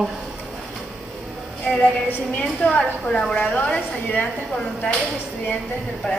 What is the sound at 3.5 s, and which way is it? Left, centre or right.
Speech, left.